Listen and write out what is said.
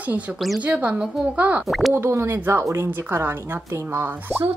新色20番の方が王道のね、ザ・オレンジカラーになっています。スウォッ